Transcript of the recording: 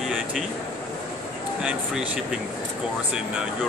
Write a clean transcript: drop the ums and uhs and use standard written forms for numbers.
VAT and free shipping, of course, in Europe.